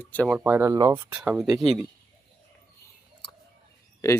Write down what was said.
হচ্ছে আমার পায়রার লফট, আমি দেখিয়ে দিই। এই।